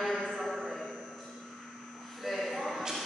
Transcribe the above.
Celebrate. Today.